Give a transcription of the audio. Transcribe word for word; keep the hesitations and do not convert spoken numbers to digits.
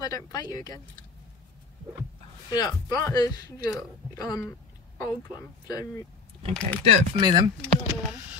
I don't bite you again. Yeah, that is the um old one. So Okay, do it for me then. Normal one.